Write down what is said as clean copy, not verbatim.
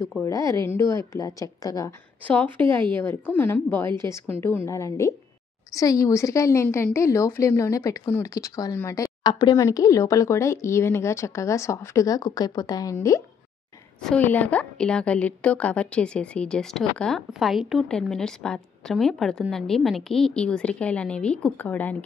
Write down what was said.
కూడా రెండు వైపులా చక్కగా సాఫ్ట్గా అయ్యే వరకు మనం బాయిల్ చేసుకుంటూ ఉండాలండి. సో ఈ ఉసిరికాయలు ఏంటంటే లో ఫ్లేమ్లోనే పెట్టుకుని ఉడికించుకోవాలన్నమాట. అప్పుడే మనకి లోపల కూడా ఈవెన్గా చక్కగా సాఫ్ట్గా కుక్ అయిపోతాయండి. సో ఇలాగ లిడ్తో కవర్ చేసేసి జస్ట్ ఒక 5 to 10 minutes మాత్రమే పడుతుందండి మనకి ఈ ఉసిరికాయలు అనేవి కుక్ అవ్వడానికి.